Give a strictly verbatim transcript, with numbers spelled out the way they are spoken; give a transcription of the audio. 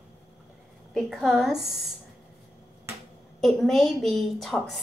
because it may be toxic.